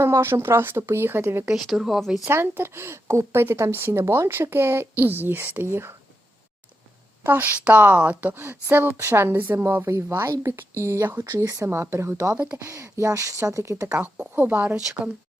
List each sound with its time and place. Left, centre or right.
0.0 s speech: right
1.5 s speech: centre
2.3 s speech: right
7.3 s a woman's voice: right
9.8 s speech: right
13.8 s a woman's voice: right